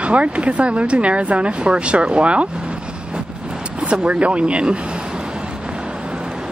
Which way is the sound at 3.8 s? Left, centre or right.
Right.